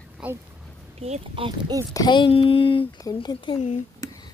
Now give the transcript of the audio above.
My BFF is 10, 10, 10, 10.